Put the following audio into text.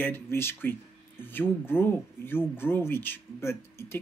Get rich quick. You grow rich, but it takes.